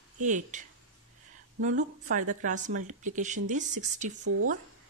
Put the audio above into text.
8. Now look for the cross multiplication, this 64.